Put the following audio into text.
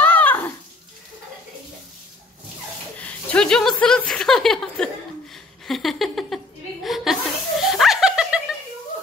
Çocuğumu sırılsıklam yaptı.